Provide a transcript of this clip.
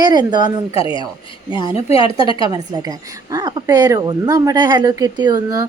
പേരെന്തുവാന്ന് നിങ്ങൾക്കറിയാമോ? ഞാനിപ്പോൾ ഈ അടുത്തിടക്കാണ് മനസ്സിലാക്കാൻ. അപ്പോൾ പേര് ഒന്ന് നമ്മുടെ ഹലോ കിറ്റി, ഒന്ന്.